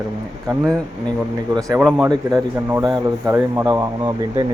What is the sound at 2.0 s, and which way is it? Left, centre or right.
Speech, centre.